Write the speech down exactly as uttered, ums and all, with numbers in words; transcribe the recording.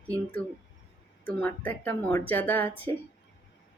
কিন্তু তোমার তো একটা মর্যাদা আছে।